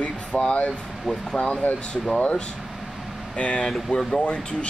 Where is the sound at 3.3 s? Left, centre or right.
Left.